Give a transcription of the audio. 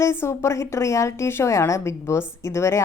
Super hit reality ഷോയാണ് big boss. ഇതുവരെ.